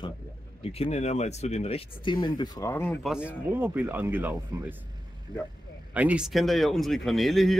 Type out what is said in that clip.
Wir können ja mal zu den Rechtsthemen befragen, was Wohnmobil angelaufen ist. Ja. Eigentlich kennt ihr ja unsere Kanäle hier.